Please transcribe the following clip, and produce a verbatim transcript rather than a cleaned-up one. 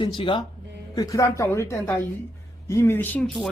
센티미터가. 네. 그 다음 땅 올릴 때는 다 이 밀리미터 싱 주고.